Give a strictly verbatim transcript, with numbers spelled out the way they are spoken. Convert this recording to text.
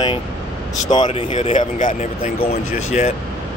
Started in here. They haven't gotten everything going just yet.